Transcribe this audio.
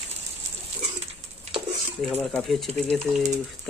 ये हमारा काफ़ी अच्छे तरीके से।